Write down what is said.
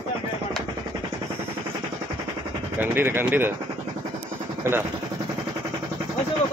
കണ്ടിത് കണ്ടിത് കണ്ടാ.